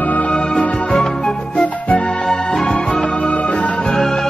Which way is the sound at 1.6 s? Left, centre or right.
Left.